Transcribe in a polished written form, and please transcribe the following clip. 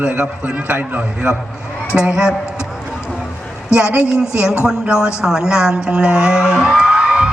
เลยครับฝืนใจหน่อยนะครับ ไหนครับ อย่าได้ยินเสียงคนรอสอนรามจังเลย